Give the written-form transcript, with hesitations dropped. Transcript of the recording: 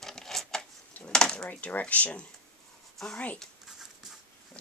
Do it in the right direction. All right.